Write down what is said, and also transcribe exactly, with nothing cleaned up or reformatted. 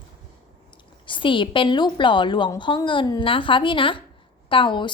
สี่เป็นรูปหล่อหลวงพ่อเงินนะคะพี่นะ เก่า